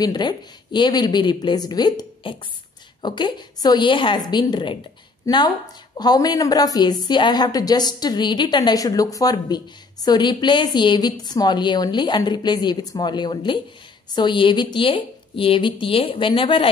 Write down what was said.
Been read, A will be replaced with X. Okay, so A has been read. Now, how many number of A's? See, I have to just read it and I should look for B. So replace A with small a only and replace A with small a only. So A with A, A with A. Whenever I